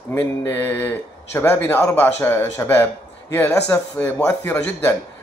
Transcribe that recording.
من شبابنا 4 شباب هي للأسف مؤثرة جدا.